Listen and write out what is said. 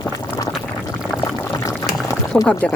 통감자가.